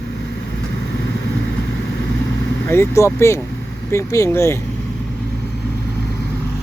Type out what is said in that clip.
อันนี้ตัวเป้งเป้งเป้งเลย